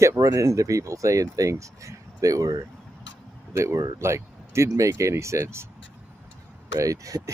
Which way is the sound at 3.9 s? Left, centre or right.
Right.